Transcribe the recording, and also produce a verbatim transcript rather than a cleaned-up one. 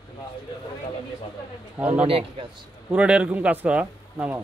হ্যাঁ, নামাও। পুরোটা এরকম কাজ করা, নামাও।